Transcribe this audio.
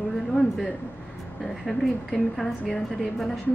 ዘለወን ብሕብሪ ብኬሚካላት ገይረ እንተደየበላሽን።